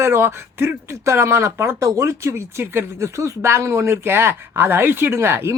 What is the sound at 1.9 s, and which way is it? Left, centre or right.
Speech, right.